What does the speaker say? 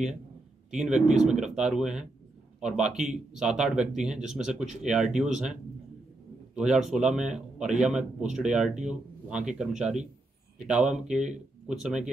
है। 3 व्यक्ति इसमें गिरफ्तार हुए हैं और बाकी 7-8 व्यक्ति हैं, जिसमें से कुछ ARTOs हैं। 2016 में औरैया में पोस्टेड ARTO, वहाँ के कर्मचारी, इटावा के कुछ समय के।